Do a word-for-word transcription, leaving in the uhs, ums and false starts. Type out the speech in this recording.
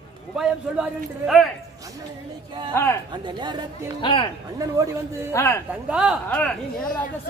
உபாயம் சொல்வார் என்று அண்ணன் நினைக்க அந்த நேரத்தில் அண்ணன் ஓடி வந்து, தங்கா நீ நேராக.